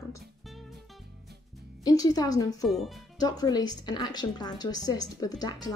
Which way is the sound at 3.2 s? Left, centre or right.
Centre.